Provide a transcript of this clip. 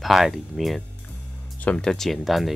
里面算比较简单的。